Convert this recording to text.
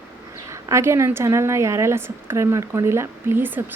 ಹಾಗೆ ನನ್ನ ಚಾನಲ್ನ ಯಾರೆಲ್ಲ ಸಬ್ಸ್ಕ್ರೈಬ್ ಮಾಡ್ಕೊಂಡಿಲ್ಲ, ಪ್ಲೀಸ್.